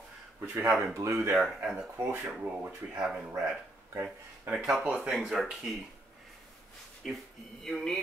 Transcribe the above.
which we have in blue there, and the quotient rule, which we have in red. Okay? And a couple of things are key. If you need